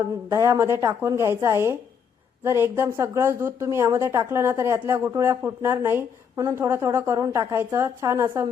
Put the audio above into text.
दह्यामध्ये टाकून घ्यायचं आहे. जर एकदम सगळंच दूध तुम्ही यामध्ये टाकलं ना तर यातल्या गुठळ्या फुटणार नाही, म्हणून थोडं थोडं करून टाकायचं. छान असं.